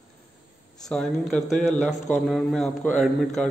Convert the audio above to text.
Sign in करते ही left corner में आपको एडमिट कार्ड।